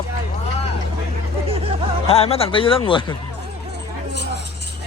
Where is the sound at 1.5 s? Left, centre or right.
Centre.